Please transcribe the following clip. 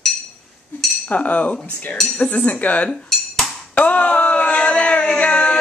Uh-oh. I'm scared. This isn't good. Oh, there we go.